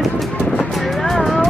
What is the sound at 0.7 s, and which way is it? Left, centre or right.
Vehicle, centre.